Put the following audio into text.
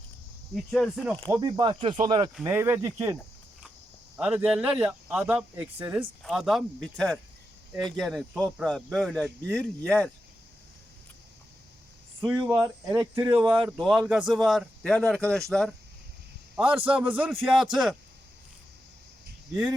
İçerisini hobi bahçesi olarak meyve dikin. Hani derler ya, adam ekseniz adam biter. Ege'nin toprağı böyle bir yer. Suyu var, elektriği var, doğalgazı var. Değerli arkadaşlar. Arsamızın fiyatı 1